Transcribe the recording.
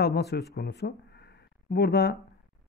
Alma söz konusu. Burada